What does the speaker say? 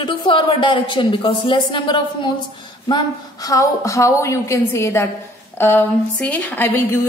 To forward direction because less number of moles. Ma'am, how you can say that? See, I will give you.